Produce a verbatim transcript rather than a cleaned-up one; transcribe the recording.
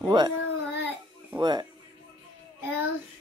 What? You know what? What? Else.